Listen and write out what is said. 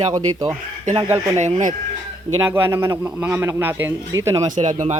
Ako dito, tinanggal ko na yung net. Ang ginagawa ng mga manok natin, dito naman sila.